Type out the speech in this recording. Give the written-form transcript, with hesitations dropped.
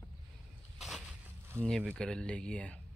ये भी करेले की है।